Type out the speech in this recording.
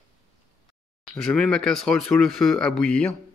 Je mets ma casserole sur le feu à bouillir.